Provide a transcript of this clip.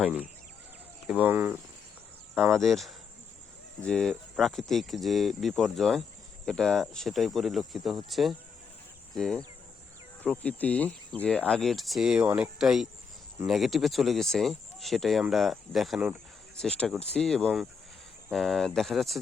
হয়নি এবং আমাদের যে প্রাকৃতিক যে বিপর্যয়, এটা সেটাই পরিলক্ষিত হচ্ছে যে প্রকৃতি যে আগের চেয়ে অনেকটাই নেগেটিভে চলে গেছে, সেটাই আমরা দেখানোর চেষ্টা করছি। এবং দেখা যাচ্ছে।